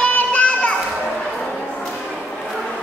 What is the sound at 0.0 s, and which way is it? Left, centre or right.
Children playing, left.